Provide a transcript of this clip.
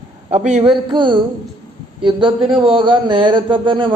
അപ്പം ഇവർക്ക് യുദ്ധത്തിന് പോകാൻ നേരത്തെ തന്നെ.